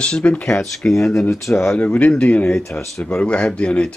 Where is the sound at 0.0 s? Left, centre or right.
Left.